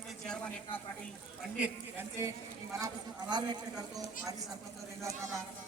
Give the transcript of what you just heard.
Chairman Eknath Patil Pandit यांचे मी मनापासून आभार व्यक्त करतो. माजी सरपंच देवदास काका.